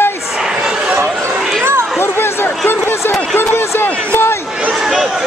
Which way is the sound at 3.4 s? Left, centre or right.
Left.